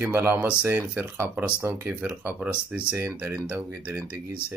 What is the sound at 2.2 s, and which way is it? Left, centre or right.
Speech, right.